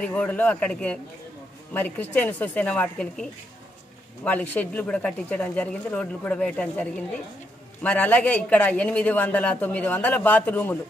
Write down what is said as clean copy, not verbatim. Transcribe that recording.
గోడలో అక్కడికి మరి క్రిస్టియన్స్ వచ్చిన వాటికి వాళ్ళకి షెడ్లు కూడా కట్టించడం జరిగింది, రోడ్లు కూడా వేయటం జరిగింది. మరి అలాగే ఇక్కడ 800 900 బాత్రూములు.